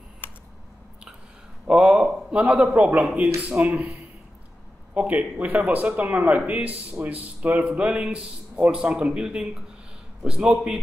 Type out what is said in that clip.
Another problem is, okay, we have a settlement like this with 12 dwellings, all sunken building, with no pit.